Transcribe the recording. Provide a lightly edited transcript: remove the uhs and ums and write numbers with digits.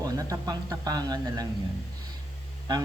Natapang-tapangan na lang yun. Ang